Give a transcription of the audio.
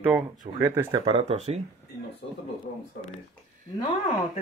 Sujeta este aparato así. Y nosotros los vamos a ver. No.